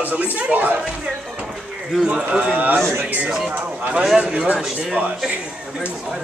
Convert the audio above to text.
Was at least 5. Dude, I don't think so. At least 5.